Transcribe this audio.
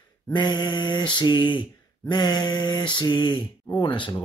Messi, Messi. Una se me.